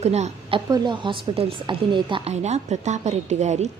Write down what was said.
Apollo hospitals అధినేత అయిన ప్రతాపరెడ్డి గారి.